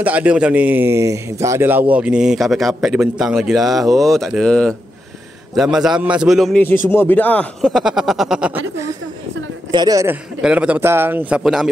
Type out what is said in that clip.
Tak ada macam ni. Tak ada lawa gini, kapet-kapet dibentang lagi lah. Oh, tak ada. Zaman-zaman sebelum ni semua bid'ah. Ada ke orang solat? Ya, ada. Kadang-kadang petang-petang siapa nak ambil.